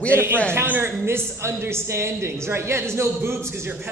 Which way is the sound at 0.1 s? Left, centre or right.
Right.